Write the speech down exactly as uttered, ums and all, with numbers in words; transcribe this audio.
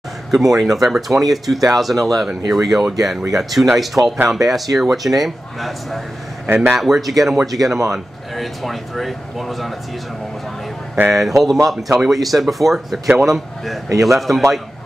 Good morning, November twentieth, two thousand eleven. Here we go again. We got two nice twelve pound bass here. What's your name? Matt Snyder. And Matt, where'd you get them? Where'd you get them on? Area twenty-three. One was on a teaser and one was on Neighbor. And hold them up and tell me what you said before. They're killing them? Yeah. And you left them bite?